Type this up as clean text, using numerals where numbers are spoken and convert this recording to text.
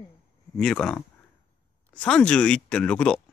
見えるかな？ 31.6 度。